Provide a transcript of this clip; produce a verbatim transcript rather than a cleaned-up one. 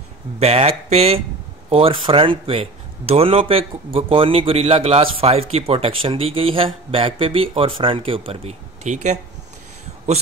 Back पे और front पे दोनों पे Corning gorilla glass five की प्रोटेक्शन दी गई है, बैक पे भी और फ्रंट के ऊपर भी, ठीक है। उस।